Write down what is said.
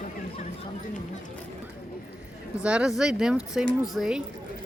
Зараз зайдемо в цей музей.